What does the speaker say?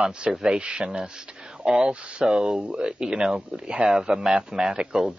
Conservationist, also, have a mathematical